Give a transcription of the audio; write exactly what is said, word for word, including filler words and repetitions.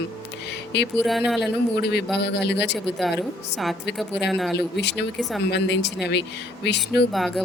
ఈ పురాణాలను మూడు విభాగాలుగా చెబుతారు. సాత్విక పురాణాలు విష్ణువుకి సంబంధించినవి. విష్ణు భాగ.